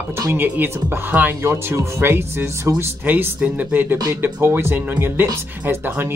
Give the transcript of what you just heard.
Between your ears and behind your two faces? Who's tasting the bitter, bitter poison on your lips as the honey